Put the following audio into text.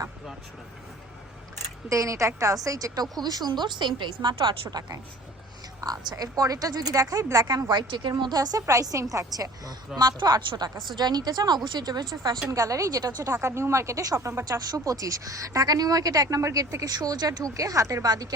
800 টাকা। দেন এটা একটা আছে, এই চেকটাও খুবই সুন্দর, সেম প্রাইস, মাত্র 800 টাকায়। আচ্ছা, এরপরেরটা যদি দেখাই, black and white চেকের মধ্যে আছে, প্রাইস সেম থাকছে মাত্র 800 টাকা। সো যারা নিতে চান অবশ্যই চলে হচ্ছে ফ্যাশন গ্যালারি, যেটা হচ্ছে ঢাকা নিউ মার্কেটে, shop number 425। Dhaka new মার্কেটে 1 নম্বর গেট থেকে সোজা ঢুকে হাতের বাদিকে।